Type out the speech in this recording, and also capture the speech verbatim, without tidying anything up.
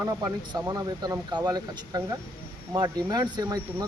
సమాన పనికి సమాన వేతనం కావాలి ఖచ్చితంగా. మా డిమాండ్స్ ఏమైతున్నదో.